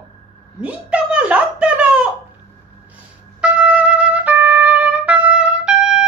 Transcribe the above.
忍たま乱太郎。